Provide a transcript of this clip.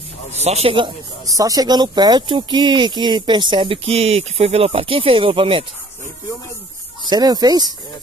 Só chegando perto que percebe que foi envelopado. Quem fez o envelopamento? Isso aí fui eu mesmo. Você mesmo fez? É.